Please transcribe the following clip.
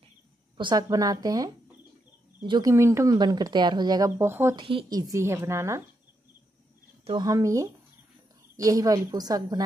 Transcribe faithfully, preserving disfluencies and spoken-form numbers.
पोशाक बनाते हैं जो कि मिनटों में बनकर तैयार हो जाएगा। बहुत ही इजी है बनाना। तो हम ये यही वाली पोशाक बना।